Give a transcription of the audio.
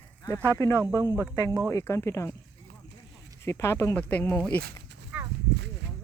เดี๋ยวพาพี่น้องเบิ่งบักแตงโมอีกก่อนพี่น้อง สิพาเบิ่งบักแตงโมอีก